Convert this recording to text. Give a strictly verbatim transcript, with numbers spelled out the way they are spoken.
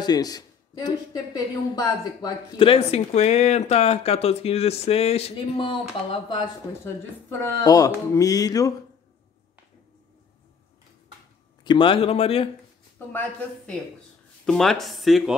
Gente. Tem uns temperinhos básicos aqui. Três e cinquenta, quatorze, quinze, dezesseis. Limão para lavar as coxas de frango. Ó, milho. Que mais, dona Maria? Tomates secos. Tomate seco, ó.